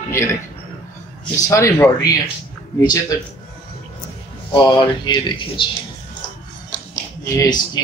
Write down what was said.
ये देखें, ये सारी एम्ब्रॉयडरी है नीचे तक। और ये देखिए जी, ये इसकी।